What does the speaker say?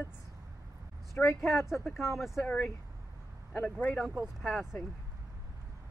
Stray cats at the commissary, and a great uncle's passing.